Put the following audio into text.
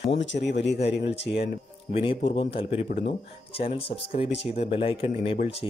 3 ചെറിയ വലിയ കാര്യങ്ങൾ ചെയ്യാൻ വിനയപൂർവ്വം താല്പര്യപ്പെടുന്നു. ചാനൽ സബ്സ്ക്രൈബ് ചെയ്ത് bell icon enable ചെയ്യുക.